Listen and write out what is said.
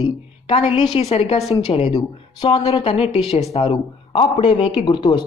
కానీ లీషీ సరిగ్గా సింగ్ చేయలేదు. సో అందరూ తన్ని టీస్ చేస్తారు. అప్పుడే వేకి గుర్తు వస్తుంది.